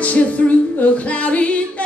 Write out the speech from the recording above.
You through a cloudy.